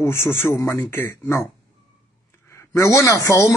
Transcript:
Wo Soso, wo Maninke, non. Mais wo na fa wo mu.